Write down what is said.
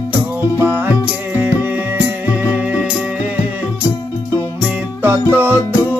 তোমাকে, তুমি তত।